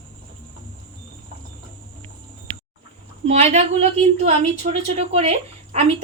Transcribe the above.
ময়দাগুলো কিন্তু আমি ছোট ছোট করে আমি।